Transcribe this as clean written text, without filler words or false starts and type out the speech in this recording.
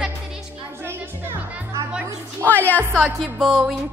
Característica em Olha só que bom.